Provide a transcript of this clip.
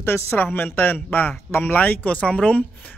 ទៅស្រស់មែនតែនបាទតម្លៃក៏សមរម្យ។